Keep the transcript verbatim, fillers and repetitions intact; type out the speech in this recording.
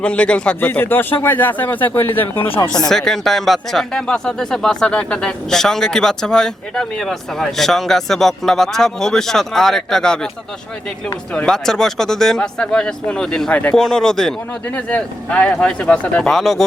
জি legal থাকবে তো? জি, দর্শক ভাই যাচাই বাছাই করলে যাবে, কোনো সমস্যা নেই। সেকেন্ড টাইম বাচ্চা। সেকেন্ড টাইম বাচ্চা দিয়েছে, বাচ্চাটা একটা দেখ। সঙ্গে কি বাচ্চা ভাই? এটা মেয়ে বাচ্চা ভাই, দেখেন। সঙ্গে আছে বকনা বাচ্চা, ভবিষ্যৎ আর একটা গাবি। বাচ্চা দর্শক ভাই দেখলে বুঝতে পারবে। বাচ্চার বয়স কতদিন? বাচ্চার বয়স আছে পনেরো দিন ভাই, দেখেন। পনেরো দিন। পনেরো দিনে যে আয় হয়েছে বাচ্চাটা। ভালো।